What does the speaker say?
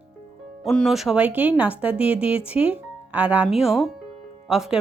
অন্য সবাইকেই নাস্তা দিয়ে দিয়েছি, আর আমিও অফ।